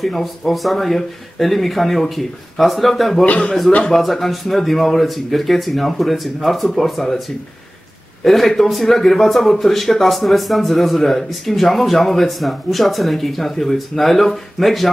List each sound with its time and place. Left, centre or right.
0.0 s a man's voice: centre
3.3 s a man's voice: left
3.9 s a man's voice: centre
8.2 s a man's voice: centre